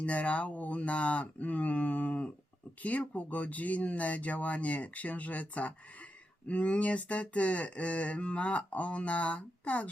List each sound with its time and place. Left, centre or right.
0.0 s speech: left